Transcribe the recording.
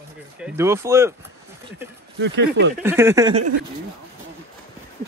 Do a flip. Do a kickflip.